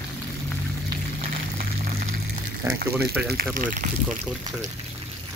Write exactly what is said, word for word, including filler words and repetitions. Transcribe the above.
Vean qué bonito allá el cerro de Pichicol, cómo se ve.